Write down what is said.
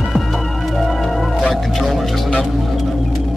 Flight controllers, listen up.